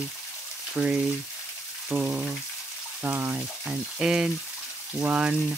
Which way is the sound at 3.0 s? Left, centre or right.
Right.